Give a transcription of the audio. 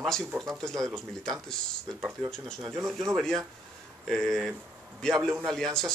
Más importante es la de los militantes del Partido Acción Nacional. Yo no vería viable una alianza.